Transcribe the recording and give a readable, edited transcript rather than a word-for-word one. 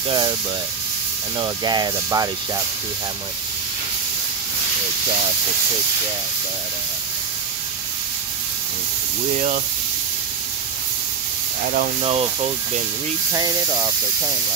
There, but I know a guy at a body shop, see how much they charge to fix that. But it's wheel. I don't know if those been repainted or if they came.